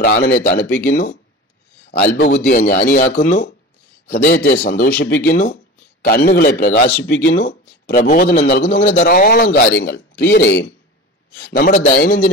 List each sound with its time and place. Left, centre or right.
0.0 s a man's voice: left